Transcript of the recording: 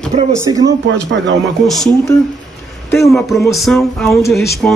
Para você que não pode pagar uma consulta, tem uma promoção onde eu respondo.